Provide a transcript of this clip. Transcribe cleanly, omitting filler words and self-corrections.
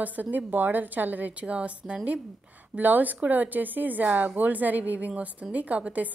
వస్తుంది. బార్డర్ చాలా రిచ్గా వస్తుందండి. బ్లౌజ్ కూడా వచ్చేసి గోల్డ్ జరీ వీవింగ్ వస్తుంది. కాకపోతే.